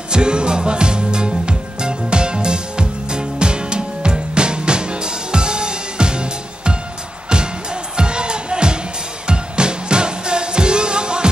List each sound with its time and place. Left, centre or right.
0.1 s music: right
7.9 s music: right